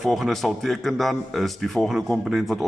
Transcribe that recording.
Volgende sal teken dan is die volgende komponent wat